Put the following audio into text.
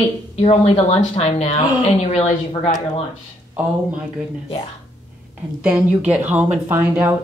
You're only to lunchtime now, and you realize you forgot your lunch. Oh my goodness. Yeah. And then you get home and find out.